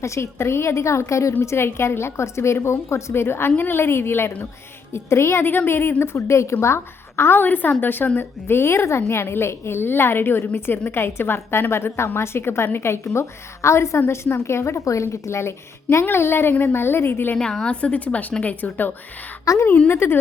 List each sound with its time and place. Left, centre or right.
0.0 s a woman's voice: left
17.3 s a woman's voice: centre; by 18.9 s left
19.5 s a woman's voice: left
19.9 s a woman's voice: left